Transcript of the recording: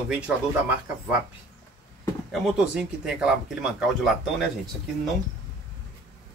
Um ventilador da marca VAP. É um motorzinho que tem aquele mancal de latão, né, gente? Isso aqui não.